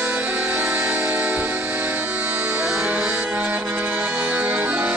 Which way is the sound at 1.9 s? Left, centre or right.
Right.